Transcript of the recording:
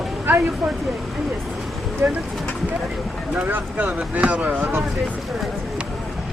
Are you 48? Yes. You're not together? No, we are together, but they are adults. They separate.